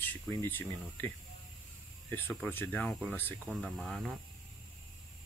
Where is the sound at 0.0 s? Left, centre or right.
Centre.